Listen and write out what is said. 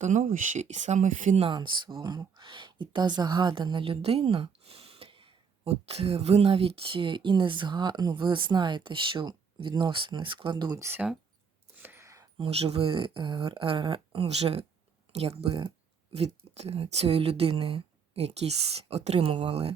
становищі і саме фінансовому. І та загадана людина, от ви навіть і не ну, ви знаєте, що відносини складуться. Може, ви вже якби від цієї людини якісь отримували.